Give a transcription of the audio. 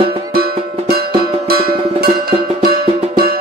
(no speech)